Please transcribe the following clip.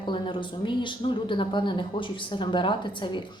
Коли не розумієш, ну, люди, напевне, не хочуть все набирати це від.